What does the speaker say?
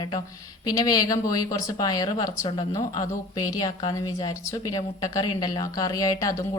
കേട്ടോ. പിന്നെ വേഗം പോയി കുറച്ച് പയറ് പറിച്ചുകൊണ്ടുവന്നു. അത് ഉപ്പേരിയാക്കാമെന്ന് വിചാരിച്ചു. പിന്നെ മുട്ടക്കറി ഉണ്ടല്ലോ, കറിയായിട്ട് അതും.